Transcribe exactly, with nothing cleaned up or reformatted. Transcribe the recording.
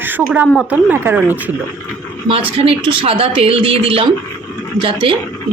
একশো গ্রাম মতন ম্যাকারনি ছিল। মাঝখানে একটু সাদা তেল দিয়ে দিলাম যাতে।